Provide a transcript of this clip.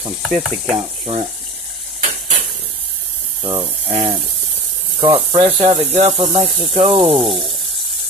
Some 50 count shrimp. So, and caught fresh out of the Gulf of Mexico.